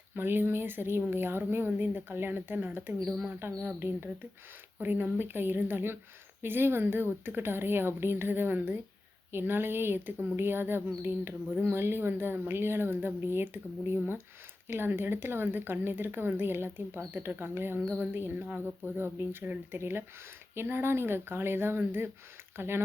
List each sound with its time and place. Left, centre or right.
0.2 s a woman's voice: right